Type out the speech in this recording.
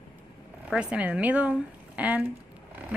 Press them in the middle and